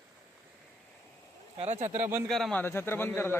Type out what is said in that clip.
करा छत्र्या बंद करा, माझा छत्र्या बंद करा.